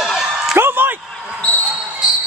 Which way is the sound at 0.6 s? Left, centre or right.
Right.